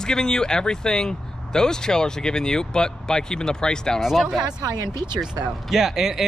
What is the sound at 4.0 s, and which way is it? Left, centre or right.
Speech, centre.